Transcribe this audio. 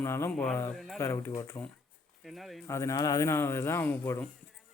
நாளும் கரை குட்டி போட்டுரும். அதனால தான் அவங்க போடும்.